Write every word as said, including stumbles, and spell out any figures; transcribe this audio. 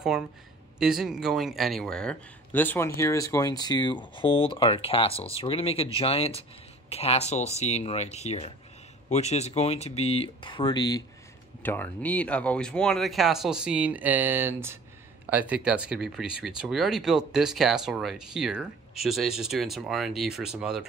Platform isn't going anywhere. This one here is going to hold our castle. So we're gonna make a giant castle scene right here, which is going to be pretty darn neat. I've always wanted a castle scene, and I think that's gonna be pretty sweet. So we already built this castle right here. Jose's just doing some R and D for some other